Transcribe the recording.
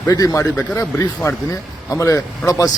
ಭೇಟಿ ಮಾಡಿ ಬೇಕಾದ್ರೆ ಬ್ರೀಫ್ ಮಾಡ್ತೀನಿ. ಆಮೇಲೆ ನೋಡಪ್ಪ.